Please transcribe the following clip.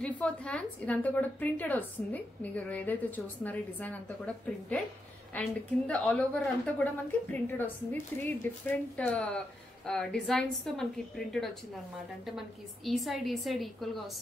3/4 hands. ఇదంతా కూడా printed వస్తుంది. మీరు ఏదైతే చూస్తున్నారో ఈ డిజైన్ అంతా కూడా ప్రింటెడ్. అండ్ కింద ఆల్ ఓవర్ అంతా కూడా మనకి ప్రింటెడ్ వస్తుంది. 3 డిఫరెంట్ డిజైన్స్ తో మనకి ప్రింటెడ్ వచ్చింది అనమాట. అంటే మనకి ఈ సైడ్ ఈ సైడ్ ఈక్వల్ గా వస్తుంది.